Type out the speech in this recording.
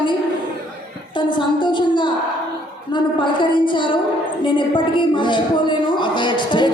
తను సంతోషంగా నన్ను పలకరించారు. నేను ఎప్పటికీ మర్చిపోలేను. आता एक स्टेट.